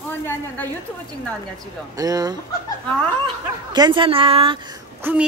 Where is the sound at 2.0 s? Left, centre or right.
Centre.